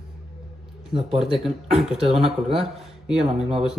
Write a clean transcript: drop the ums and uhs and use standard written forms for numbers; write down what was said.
La parte que ustedes van a colgar y a la misma vez.